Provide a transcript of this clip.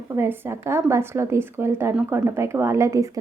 వేసాక బస్సులో తీసుకువెళ్తాను కొండపైకి, వాళ్ళే తీసుకెళ్తారు.